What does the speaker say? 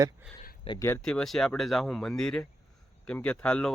ઘેરથી પછી આપણે જાહું મંદિરે, કેમ કે થાલો.